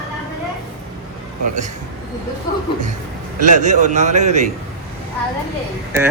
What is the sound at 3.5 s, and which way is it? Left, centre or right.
A man's voice, right.